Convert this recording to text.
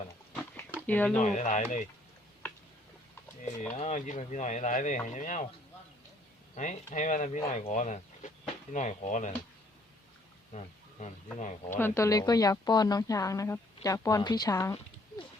ทีละลูก พี่หน่อยหลายๆเลย เอ้ยเอาหยิบให้พี่หน่อยหลายเลยให้เงี้ยวๆให้ว่านะพี่หน่อยขอน่ะ พี่หน่อยขอเลย นั่นนั่นพี่หน่อยขอ ส่วนตัวเล็กก็อยากป้อนน้องช้างนะครับ อยากป้อนพี่ช้าง